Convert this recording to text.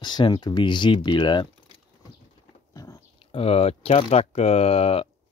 Sunt vizibile, chiar dacă